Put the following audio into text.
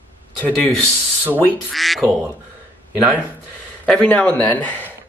To do sweet f all, you know? Every now and then,